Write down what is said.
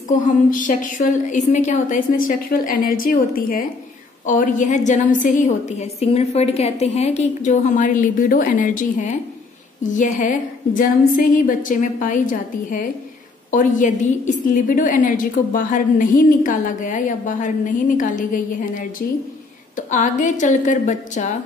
को हम सेक्सुअल, इसमें क्या होता है, इसमें सेक्सुअल एनर्जी होती है और यह जन्म से ही होती है। सिगमंड फ्रॉइड कहते हैं कि जो हमारी लिबिडो एनर्जी है यह जन्म से ही बच्चे में पाई जाती है और यदि इस लिबिडो एनर्जी को बाहर नहीं निकाला गया या बाहर नहीं निकाली गई यह एनर्जी, तो आगे चलकर बच्चा